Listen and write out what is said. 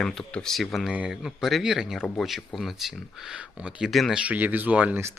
Тобто всі вони, ну, перевірені, робочі повноцінно. От. Єдине, що є візуальний